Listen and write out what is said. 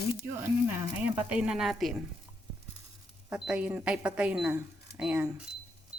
Medyo ano na. Ayan, patay na natin. Patay, ay patay na. Ayan.